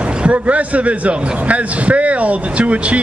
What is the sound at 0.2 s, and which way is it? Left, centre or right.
Speech, right.